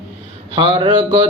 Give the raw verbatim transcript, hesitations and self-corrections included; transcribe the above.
হরকত।